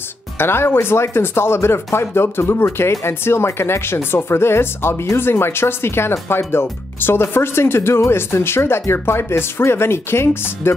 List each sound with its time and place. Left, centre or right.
0.4 s speech: left